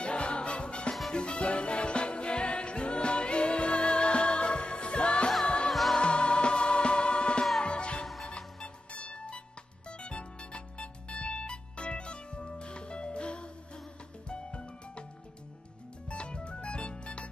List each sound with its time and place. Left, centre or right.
0.0 s music: left
5.7 s music: centre
5.9 s music: left
16.1 s music: left